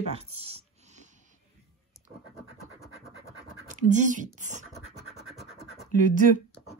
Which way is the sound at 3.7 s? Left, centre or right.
Right.